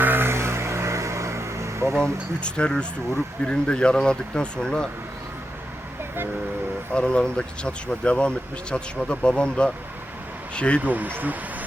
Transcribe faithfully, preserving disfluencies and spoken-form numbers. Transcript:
Babam üç teröristi vurup birini de yaraladıktan sonra e, aralarındaki çatışma devam etmiş. Çatışmada babam da şehit olmuştu.